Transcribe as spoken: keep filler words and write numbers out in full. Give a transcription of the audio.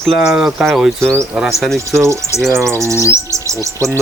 ला काय व्हायचं, रासायनिकचं अं, उत्पन्न.